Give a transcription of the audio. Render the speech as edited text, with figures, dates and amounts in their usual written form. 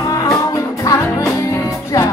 With a collard green.